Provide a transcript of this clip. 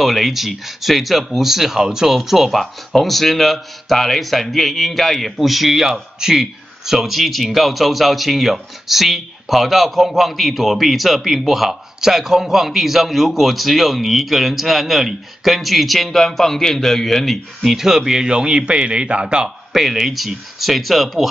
雷击，所以这不是好做法。同时呢，打雷闪电应该也不需要去手机警告周遭亲友。C. 跑到空旷地躲避，这并不好。在空旷地中，如果只有你一个人站在那里，根据尖端放电的原理，你特别容易被雷打到、被雷击，所以这不。